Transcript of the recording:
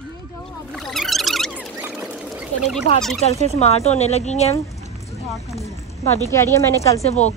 चलें जी, भाभी कल से स्मार्ट होने लगी हैं। भाभी कह रही है मैंने कल से वॉक।